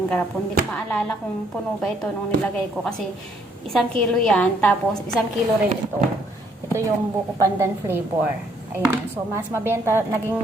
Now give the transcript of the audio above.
Garapon. Hindi ko maalala kung puno ba ito nung nilagay ko kasi 1 kilo yan, tapos 1 kilo rin ito. Ito yung buko pandan flavor. Ayan. So, mas mabenta, naging